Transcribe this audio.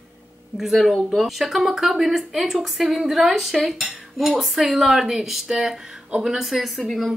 Güzel oldu. Şaka maka beni en çok sevindiren şey bu sayılar değil. İşte abone sayısı bilmem.